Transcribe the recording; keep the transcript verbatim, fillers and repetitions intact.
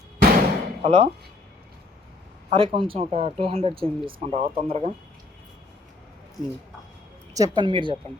Hello, అరే కొంచెం ఒక two hundred change తీసుకుని రావా తొందరగా. ఉమ్. చెప్పండి, మీరు చెప్పండి.